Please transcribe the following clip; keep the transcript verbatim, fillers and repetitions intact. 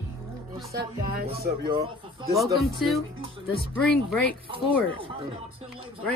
What's up, guys? What's up, y'all? This Welcome to the Spring Break Fort. Mm. Right.